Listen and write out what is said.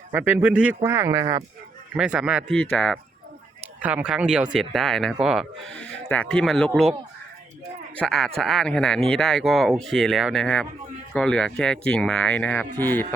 มันเป็นพื้นที่กว้างนะครับ ไม่สามารถที่จะ ทำครั้งเดียวเสร็จได้นะ ก็ จากที่มันรกๆสะอาดสะอ้านขนาดนี้ได้ก็โอเคแล้วนะครับ ก็เหลือแค่กิ่งไม้นะครับที่